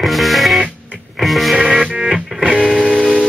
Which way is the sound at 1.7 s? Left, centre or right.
Right.